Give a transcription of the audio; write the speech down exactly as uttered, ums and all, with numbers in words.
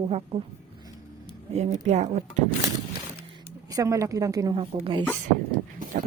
Ko. Ayan, may piyaot. Isang malaki lang kinuha ko, guys. Tapos